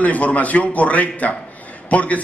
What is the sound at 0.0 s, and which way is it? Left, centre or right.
A man's voice, left.